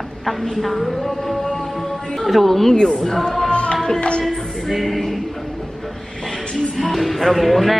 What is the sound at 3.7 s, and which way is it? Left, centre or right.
Music, centre.